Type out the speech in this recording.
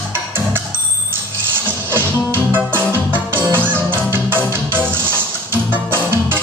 (no speech)